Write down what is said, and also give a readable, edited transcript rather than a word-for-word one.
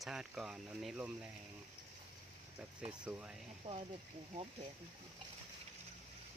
ชาติก่อนวันนี้ลมแรง แบบสวย พอเดือดปลูกหอมแขก